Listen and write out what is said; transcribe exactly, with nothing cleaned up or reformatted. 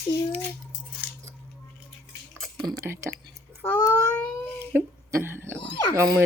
อืมอาจจะ โอ้ย อ่ะระวังระวังมือ